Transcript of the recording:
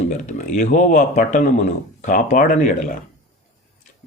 వ్యర్థమే. యెహోవా పట్టణమును కాపాడని ఎడల.